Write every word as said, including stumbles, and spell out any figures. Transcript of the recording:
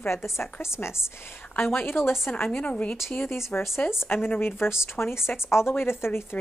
Read this at Christmas. I want you to listen. I'm gonna read to you these verses. I'm gonna read verse twenty-six all the way to thirty-three.